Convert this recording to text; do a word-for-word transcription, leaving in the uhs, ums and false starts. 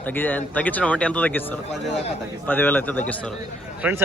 తగ్గి తగ్గించడం అంటే ఎంత తగ్గిస్తారు? పది దాకా తగ్గిస్తాం. పదివేలు అయితే తగ్గిస్తారు ఫ్రెండ్స్.